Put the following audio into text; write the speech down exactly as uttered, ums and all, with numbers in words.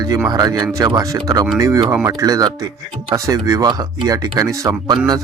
महाराज यांच्या भाषेत रमणी विवाह म्हटले जाते, असे विवाह या ठिकाणी संपन्न.